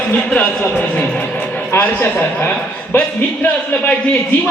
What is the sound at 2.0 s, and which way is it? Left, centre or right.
A man's voice, left.